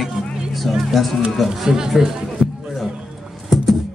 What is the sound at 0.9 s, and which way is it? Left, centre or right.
Speech, centre.